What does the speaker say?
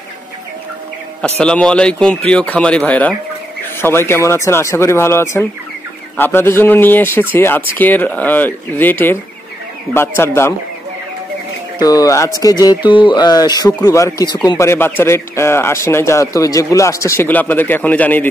আসসালামু আলাইকুম প্রিয় খামারি ভাইরা, সবাই কেমন আছেন? আশা করি ভালো আছেন। আপনাদের জন্য নিয়ে এসেছি আজকের রেটের বাচ্চার দাম। তো আজকে যেহেতু শুক্রবার, কিছু কোম্পানির বাচ্চা রেট আসে নাই, তবে যেগুলো আসছে সেগুলো আপনাদেরকে এখনই জানিয়ে দিচ্ছি।